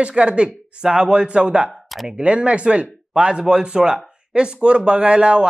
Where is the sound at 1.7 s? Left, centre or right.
Centre.